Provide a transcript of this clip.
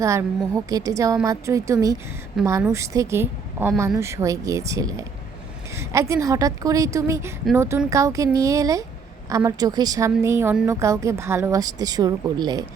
আর মোহ কেটে যাওয়া মাত্রই তুমি মানুষ থেকে অমানুষ হয়ে গিয়েছিলে। একদিন হঠাৎ করেই তুমি নতুন কাউকে নিয়ে এলে, আমার চোখের সামনেই অন্য কাউকে ভালোবাসতে শুরু করলে।